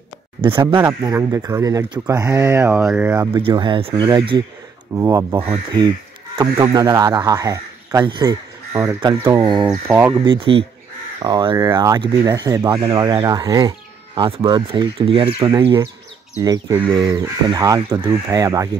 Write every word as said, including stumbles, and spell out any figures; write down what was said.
दिसंबर अपना रंग दिखाने लग चुका है और अब जो है सूरज वो अब बहुत ही कम कम नज़र आ रहा है कल से। और कल तो फॉग भी थी और आज भी वैसे बादल वगैरह हैं, आसमान सही क्लियर तो नहीं है, लेकिन फ़िलहाल तो धूप है। अब आगे।